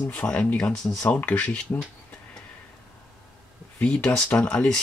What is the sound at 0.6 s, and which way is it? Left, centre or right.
Speech, centre.